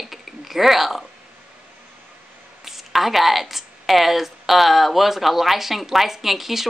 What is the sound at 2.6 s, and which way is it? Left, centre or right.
A woman's voice, centre.